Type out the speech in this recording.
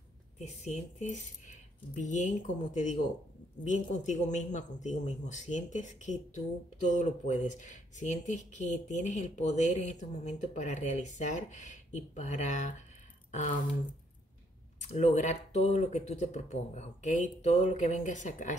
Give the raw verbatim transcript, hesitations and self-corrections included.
Te sientes bien, como te digo, bien contigo misma, contigo mismo. Sientes que tú todo lo puedes. Sientes que tienes el poder en estos momentos para realizar y para um, lograr todo lo que tú te propongas, ¿ok? Todo lo que vengas a, a